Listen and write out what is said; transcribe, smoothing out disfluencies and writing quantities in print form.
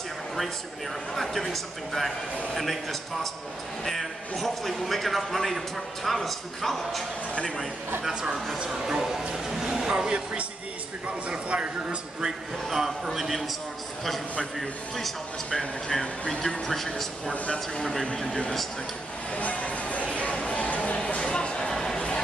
You have a great souvenir. How about giving something back and make this possible? And hopefully we'll make enough money to put Thomas through college. Anyway, that's our goal. We have 3 CDs, 3 buttons, and a flyer. Here goes some great early Beatles songs. It's a pleasure to play for you. Please help this band if you can. We do appreciate your support. That's the only way we can do this. Thank you.